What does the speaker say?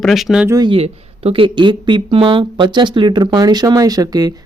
પ્રશ્ન જોઈએ તો કે એક પીપમાં 50 લીટર પાણી સમાઈ શકે.